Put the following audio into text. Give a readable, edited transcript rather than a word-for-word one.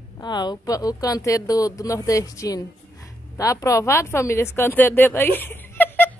Ah, o canteiro do nordestino. Tá aprovado, família, esse canteiro dele aí?